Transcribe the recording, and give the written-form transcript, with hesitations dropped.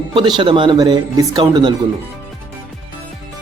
30% വരെ ഡിസ്കൗണ്ട് നൽകുന്നു.